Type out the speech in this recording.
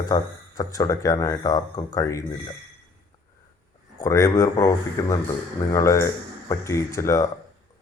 തച്ചുടയ്ക്കാനായിട്ട് ആർക്കും കഴിയുന്നില്ല. കുറേ പേർ പ്രവർത്തിക്കുന്നുണ്ട്. നിങ്ങളെ പറ്റി ചില.